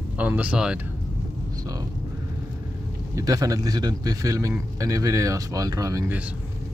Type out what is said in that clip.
On the side. So you definitely shouldn't be filming any videos while driving this.